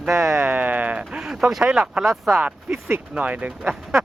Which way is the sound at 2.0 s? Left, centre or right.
Centre.